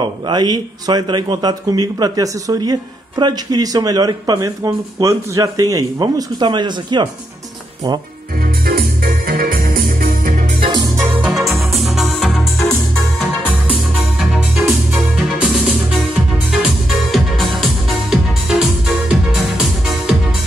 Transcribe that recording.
Aí, só entrar em contato comigo para ter assessoria, para adquirir seu melhor equipamento, como quantos já tem aí. Vamos escutar mais essa aqui, ó. Ó.